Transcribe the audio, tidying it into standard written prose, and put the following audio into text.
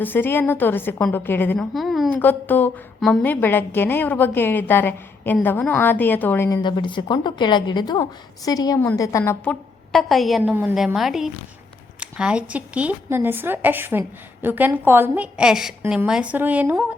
ಸಿರಿಯನ್ನು ತೋರಿಸಿಕೊಂಡು ಕೇಳಿದನು. ಹ್ಞೂ, ಗೊತ್ತು, ಮಮ್ಮಿ ಬೆಳಗ್ಗೆನೇ ಇವ್ರ ಬಗ್ಗೆ ಹೇಳಿದ್ದಾರೆ ಎಂದವನು ಆದಿಯ ತೋಳಿನಿಂದ ಬಿಡಿಸಿಕೊಂಡು ಕೆಳಗಿಳಿದು ಸಿರಿಯ ಮುಂದೆ ತನ್ನ ಪುಟ್ಟ ಕೈಯನ್ನು ಮುಂದೆ ಮಾಡಿ, ಹಾಯ್ ಚಿಕ್ಕಿ, ನನ್ನ ಹೆಸರು Yashwin. You can call me Yash. ನಿಮ್ಮ ಹೆಸರು ಏನು?